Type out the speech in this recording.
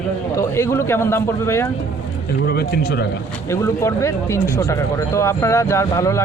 তো এগুলো কেমন দাম পড়বে ভাইয়া? এগুলো হবে 300 টাকা। এগুলো পড়বে 300 টাকা করে। তো আপনারা যার ভালো লাগে।